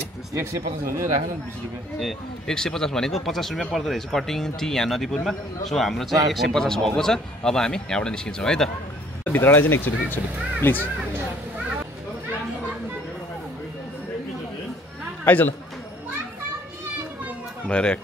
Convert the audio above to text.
150 भने राखेन 20 रुपियाँ। ए 150 भनेको 50 रुपियाँ पर्दो रहेछ कटिङ टी यहाँ नदीपुरमा। सो हाम्रो चाहिँ 150 भएको छ। अब हामी यहाँबाट निस्किन्छौँ है त। भित्रलाई चाहिँ एकचोटि प्लिज आइज ल भएर।